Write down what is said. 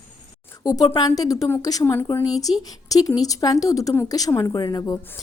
উপর প্রান্তে দুটো মুখকে সমান করে নিয়েছি, ঠিক নিচ প্রান্তেও দুটো মুখকে সমান করে নেব।